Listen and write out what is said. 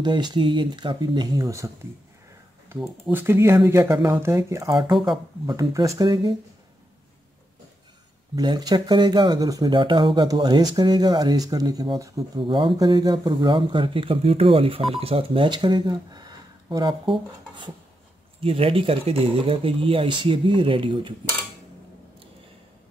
है, इसलिए ये कॉपी नहीं हो सकती। तो उसके लिए हमें क्या करना होता है कि ऑटो का बटन प्रेस करेंगे, ब्लैंक चेक करेगा, अगर उसमें डाटा होगा तो अरेज करेगा, अरेज करने के बाद उसको प्रोग्राम करेगा, प्रोग्राम करके कंप्यूटर वाली फाइल के साथ मैच करेगा और आपको ये रेडी करके दे देगा कि ये आईसी अभी रेडी हो चुकी है।